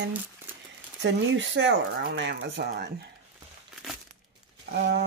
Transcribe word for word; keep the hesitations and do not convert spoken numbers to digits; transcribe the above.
It's a new seller on Amazon. Um,